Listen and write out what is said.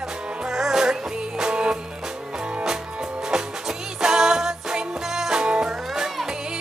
Remembered me. Jesus remembered me.